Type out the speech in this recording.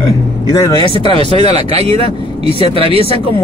Mira, ya se atravesó ahí de la calle, y se atraviesan como